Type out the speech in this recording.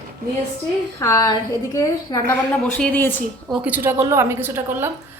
নিয়ে এসছি। আর এদিকে রান্নাবান্না বসিয়ে দিয়েছি, ও কিছুটা করলো, আমি কিছুটা করলাম।